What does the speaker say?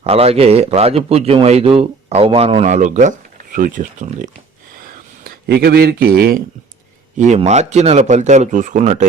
అలాగే రాజపూజ్యం 5, అవమానం 4గా సూచిస్తుంది. ఇక వీరికి ఈ మార్చి నెల ఫలితాలు చూసుకున్నట్టయితే.